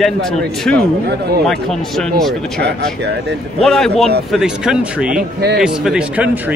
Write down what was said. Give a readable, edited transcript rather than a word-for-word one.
To my concerns for the church. What I want for this country is for this country.